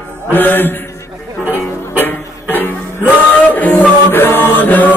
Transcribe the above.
Lókun ọ̀gànjọ́.